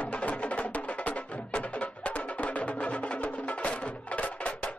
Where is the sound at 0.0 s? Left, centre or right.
Left.